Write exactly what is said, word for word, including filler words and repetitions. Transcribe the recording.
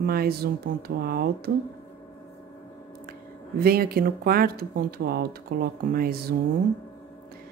Mais um ponto alto. Venho aqui no quarto ponto alto, coloco mais um.